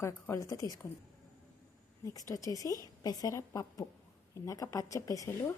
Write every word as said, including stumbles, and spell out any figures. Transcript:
కొలత తీసుకోండి. నెక్స్ట్ వచ్చేసి పెసరపప్పు. ఇందాక పచ్చ పెసలు.